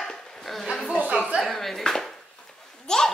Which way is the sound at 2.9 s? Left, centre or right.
Centre.